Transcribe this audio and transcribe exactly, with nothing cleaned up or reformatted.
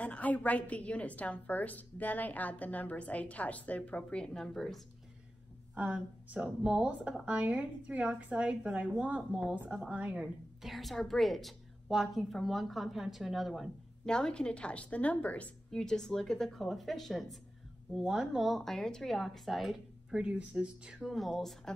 And I write the units down first, then I add the numbers. I attach the appropriate numbers. Um, so moles of iron three oxide, but I want moles of iron. There's our bridge, walking from one compound to another one. Now we can attach the numbers. You just look at the coefficients. One mole iron three oxide produces two moles of